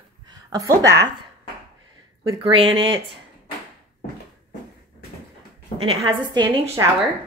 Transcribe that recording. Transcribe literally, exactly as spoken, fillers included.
A full bath with granite, and it has a standing shower.